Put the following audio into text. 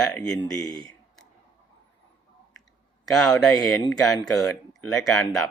ยินดี 9ได้เห็นการเกิดและการดับ